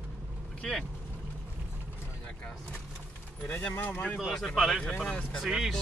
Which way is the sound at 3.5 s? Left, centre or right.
Left.